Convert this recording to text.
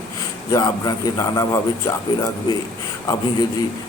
যা আপনাকে নানাভাবে চাপে রাখবে। আপনি যদি